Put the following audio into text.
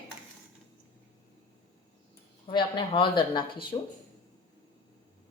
હવે આપણે હળદર નાખીશું.